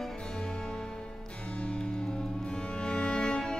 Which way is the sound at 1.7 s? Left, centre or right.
Left.